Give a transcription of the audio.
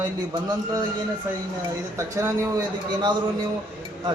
ಇಲ್ಲಿ ಬಂದಂಥ ಏನು ಇದು ತಕ್ಷಣ ನೀವು ಇದಕ್ಕೆ ಏನಾದರೂ ನೀವು.